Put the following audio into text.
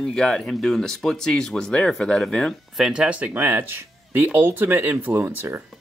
You got him doing the splitsies, was there for that event. Fantastic match. The Ultimate Influencer.